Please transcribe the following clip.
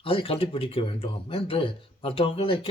அதை கண்டுபிடிக்க வேண்டும் என்று மற்றவர்களை.